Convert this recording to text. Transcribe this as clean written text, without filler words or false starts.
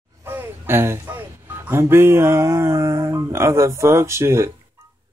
Ay, I'm beyond all that fuck shit.